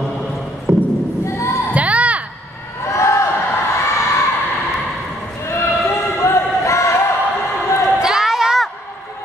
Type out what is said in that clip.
加油！加油！